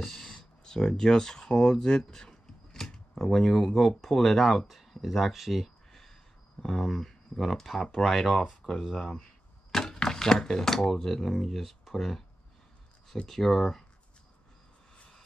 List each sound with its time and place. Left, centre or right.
0.0 s speech: centre
5.9 s a sound: centre
6.6 s speech: centre
8.6 s speech: centre
9.7 s speech: centre
13.3 s speech: centre